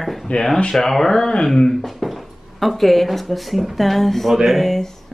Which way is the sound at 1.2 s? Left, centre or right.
Left.